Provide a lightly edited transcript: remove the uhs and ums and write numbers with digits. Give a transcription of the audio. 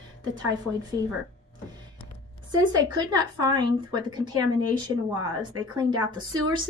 the typhoid fever. Since they could not find what the contamination was, they cleaned out the sewer